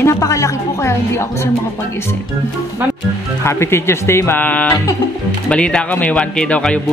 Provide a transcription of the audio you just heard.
Napakalaki po kaya hindi ako, sir, makapag-isip. Happy Teacher's Day, ma'am. Balita ko may 1K daw kayo.